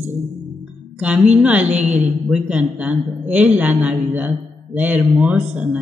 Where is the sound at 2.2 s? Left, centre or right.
Centre.